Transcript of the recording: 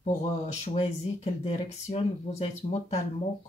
Pour choisir quelle direction vous êtes mentalement.